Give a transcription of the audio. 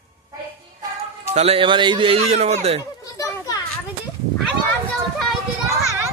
তাহলে এবার এই দুজনের মধ্যে।